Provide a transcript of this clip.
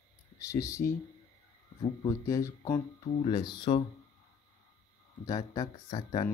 Ceci vous protège contre tous les sorts d'attaque satanique.